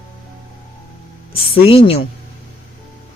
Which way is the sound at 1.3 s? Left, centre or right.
Left.